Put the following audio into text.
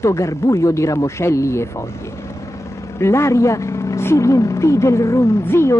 Garbuglio di ramoscelli e foglie. L'aria si riempì del ronzio.